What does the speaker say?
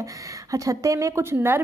छत्ते में कुछ नर।